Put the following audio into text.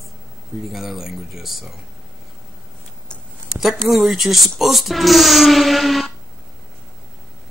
reading other languages, so. Technically what you're supposed to do.